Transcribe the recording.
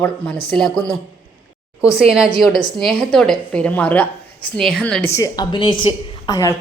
അവൾ മനസ്സിലാക്കുന്നു. ഹുസൈനാജിയോട് സ്നേഹത്തോടെ പെരുമാറുക, സ്നേഹം നടിച്ച് അഭിനയിച്ച് അയാൾ.